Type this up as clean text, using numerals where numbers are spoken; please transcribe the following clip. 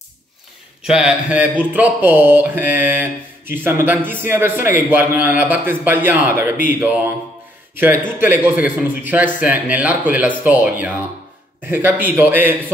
Cioè, purtroppo ci stanno tantissime persone che guardano la parte sbagliata, capito? Cioè, tutte le cose che sono successe nell'arco della storia, capito? E